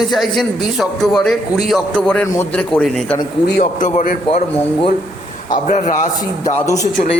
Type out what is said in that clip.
চাইছেন 20 অক্টোবরে, 20 অক্টোবরের মধ্যে করে নিন, কারণ 20 অক্টোবরের পর মঙ্গল আপনার রাশি দ্বাদশে চলে।